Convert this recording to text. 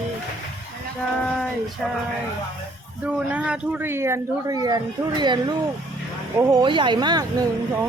ใช่ใช่ ดูนะคะ ทุเรียนทุเรียนทุเรียนลูก โอ้โห ใหญ่มากหนึ่งสอง